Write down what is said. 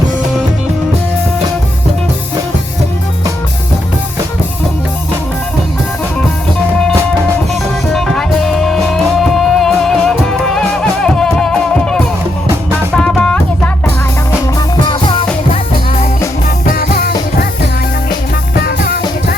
มักบาบองอีสานใต้น้องนี่มักบาบองอีสานใต้มักบาบองอีสานใต้น้องนี่มักบาบองอีสาน